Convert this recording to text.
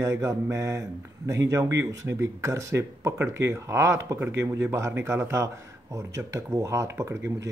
आएगा मैं नहीं जाऊंगी। उसने भी घर से पकड़ के, हाथ पकड़ के मुझे बाहर निकाला था और जब तक वो हाथ पकड़ के मुझे।